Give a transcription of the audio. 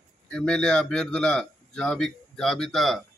MLA అభ్యర్థుల జాబితా.